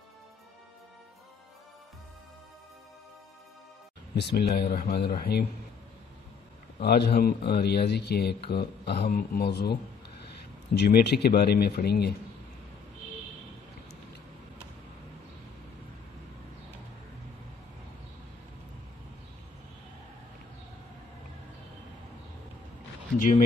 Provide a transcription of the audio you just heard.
बिस्मिल्लाहिर्रहमानिर्रहीम। आज हम रियाज़ी के एक अहम मौज़ू ज्योमेट्री के बारे में पढ़ेंगे।